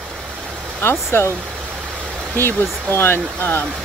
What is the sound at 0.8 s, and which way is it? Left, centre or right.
Speech, left.